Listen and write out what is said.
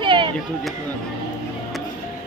জেঠু জেঠু।